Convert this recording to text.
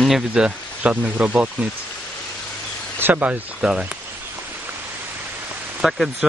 Nie widzę żadnych robotnic. Trzeba iść dalej. Takie drzewo.